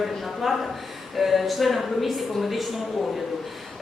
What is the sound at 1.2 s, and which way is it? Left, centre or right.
A woman's voice, centre.